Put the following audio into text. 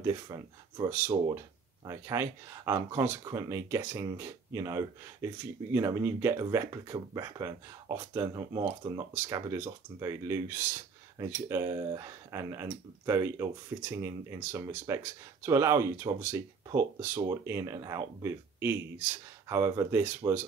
Different for a sword. Okay, consequently getting, you know, if you know, when you get a replica weapon, often, more often than not, the scabbard is often very loose and very ill-fitting in some respects, to allow you to obviously put the sword in and out with ease. However, this was